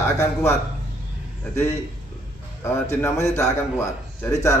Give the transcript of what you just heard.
Akan kuat. Jadi dinamonya tidak akan kuat. Jadi cara